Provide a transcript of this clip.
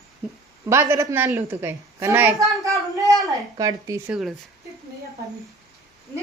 बाजारात आणलं होतं काय का नाही? सगळं काढून लय आलाय. काढती सगळंच. तिथनं येताना.